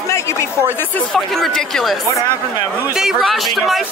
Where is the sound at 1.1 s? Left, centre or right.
Centre.